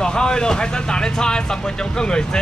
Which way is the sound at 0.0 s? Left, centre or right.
Centre.